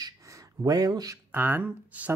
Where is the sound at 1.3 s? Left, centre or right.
Right.